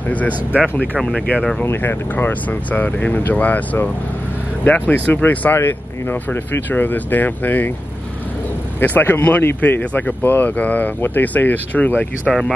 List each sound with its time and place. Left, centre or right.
0.3 s speech: right
1.6 s speech: left
8.7 s speech: left
12.3 s speech: centre